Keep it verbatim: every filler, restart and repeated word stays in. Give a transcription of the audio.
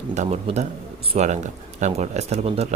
দামুড়হুদা, চুয়াডাঙ্গা। রামগড় স্থলবন্দর।